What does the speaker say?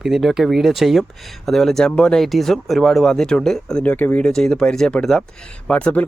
ഇതിന്റെയൊക്കെ വീഡിയോ ചെയ്യും. അതേപോലെ ജംബോ നൈറ്റീസും ഒരുപാട് വന്നിട്ടുണ്ട്. അതിന്റെയൊക്കെ വീഡിയോ ചെയ്ത് പരിചയപ്പെടുത്താം. വാട്സപ്പിൽ.